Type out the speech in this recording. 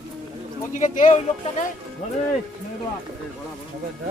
ওদিকে দে ওই লোকটাকে।